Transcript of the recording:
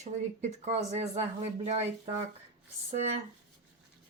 Чоловік підказує, заглибляй так, все.